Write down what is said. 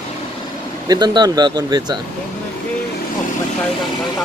Pinten tahun Mbah pun becak? Mriki oh saya.